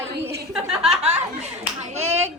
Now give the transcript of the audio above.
एक.